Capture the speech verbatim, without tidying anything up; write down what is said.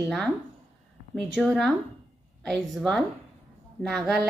Shillong, Mizoram Aizawl, Nagaland.